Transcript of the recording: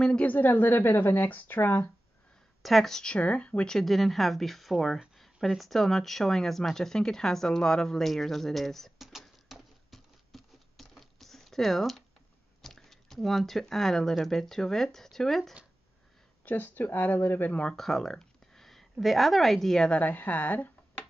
It gives it a little bit of an extra texture, which it didn't have before, but it's still not showing as much. I think it has a lot of layers as it is. Still want to add a little bit to it, just to add a little bit more color. The other idea that I had